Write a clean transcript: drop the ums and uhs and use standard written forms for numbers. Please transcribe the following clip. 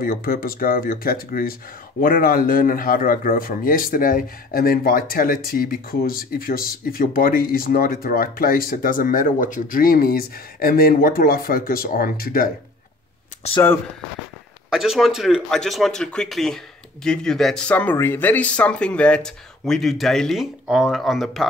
Your purpose, go over your categories. What did I learn and how did I grow from yesterday? And then vitality, because if your body is not at the right place, it doesn't matter what your dream is. And then what will I focus on today? So I just wanted to quickly give you that summary. That is something that we do daily on the